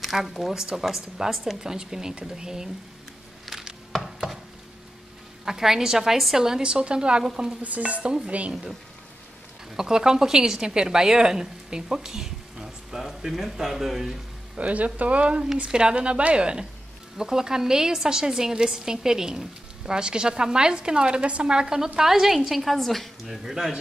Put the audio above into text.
A gosto, eu gosto bastante de pimenta do reino. A carne já vai selando e soltando água, como vocês estão vendo. Vou colocar um pouquinho de tempero baiano, bem pouquinho. Nossa, tá apimentada hoje. Hoje eu tô inspirada na baiana. Vou colocar meio sachêzinho desse temperinho. Eu acho que já tá mais do que na hora dessa marca anotar a gente, hein, Kazu? É verdade.